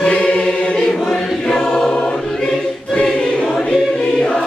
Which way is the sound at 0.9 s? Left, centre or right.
Centre.